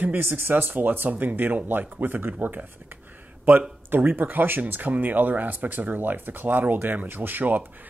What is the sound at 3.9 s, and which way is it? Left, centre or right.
Speech, right.